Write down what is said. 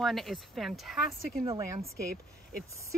One is fantastic in the landscape. It's